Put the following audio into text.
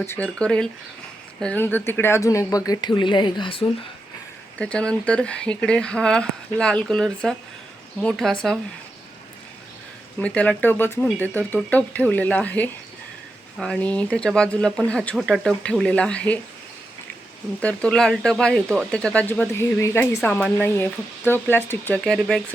Share करेल. त्याच्यानंतर तिकडे अजून एक बकेट ठेवलेली आहे घासून. त्याच्यानंतर इकडे हा लाल कलरचा मोठा असा, मी त्याला टबच म्हणते, तर तो टब ठेवलेला आहे आणि त्याच्या बाजूला पण हा छोटा टब ठेवलेला आहे. तर तो लाल टब आहे तो, त्याच्यात अजिबात हेवी काही सामान नाही आहे, फक्त प्लॅस्टिकच्या कॅरी बॅग्स.